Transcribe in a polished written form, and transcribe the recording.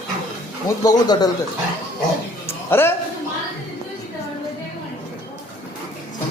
మూతి పగులు తట్టు వెళ్తే. అరే.